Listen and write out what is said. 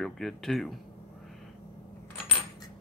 Real good too.